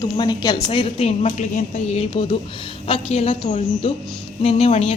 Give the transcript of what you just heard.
ತುಂಬಾ ಕೆಲಸ ಇರುತ್ತೆ ಹೆಣ್ಮಕ್ಳಿಗೆ ಅಂತ ಹೇಳ್ಬೋದು. ಅಕ್ಕಿ ಎಲ್ಲ ತೊಳೆದು ನಿನ್ನೆ ಒಣಗಿ.